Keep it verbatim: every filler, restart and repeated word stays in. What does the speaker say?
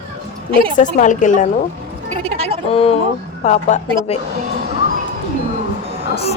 Nexus మాల్కి వెళ్ళాను. పాప నువ్వే.